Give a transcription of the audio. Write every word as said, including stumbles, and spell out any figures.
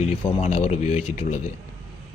യൂണിഫോമാണ് അവർ ഉപയോഗിച്ചിട്ടുള്ളത്.